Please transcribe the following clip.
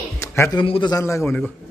हाँतिर म उता जानु लाग्यो भनेको।